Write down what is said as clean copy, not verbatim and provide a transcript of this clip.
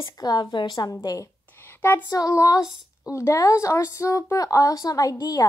Discover someday. That's a loss. Those are super awesome idea.